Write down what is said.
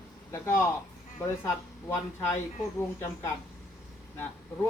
แล้วก็บริษัทวันชัยโคตรวงศ์จำกัด นะร่วม